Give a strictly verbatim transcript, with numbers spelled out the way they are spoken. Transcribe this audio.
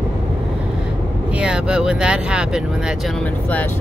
Yeah, but when that happened, when that gentleman flashed